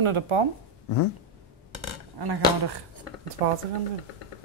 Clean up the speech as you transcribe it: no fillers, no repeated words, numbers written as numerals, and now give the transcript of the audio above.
Naar de pan. En dan gaan we er het water in doen.